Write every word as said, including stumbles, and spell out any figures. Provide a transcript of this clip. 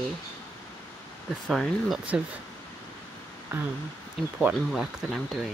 The phone, lots of um, important work that I'm doing.